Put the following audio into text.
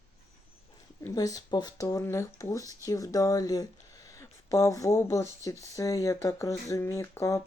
Без повторних пусків далі. Впав в області, це, я так розумію, кап.